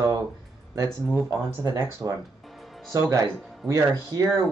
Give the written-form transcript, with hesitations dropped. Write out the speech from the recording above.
So let's move on to the next one. So guys, we are here.